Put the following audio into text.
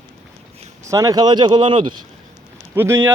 Sana kalacak olan odur. Bu dünya.